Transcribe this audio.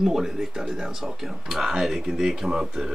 Målinriktad i den saken. Nej, det kan man inte.